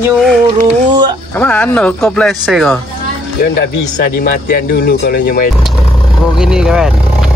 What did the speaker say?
Nyuruh. Ka mano ko plese ko? Yo ndak bisa dimatian dulu kalau nyo main. Oh, gini, kawan.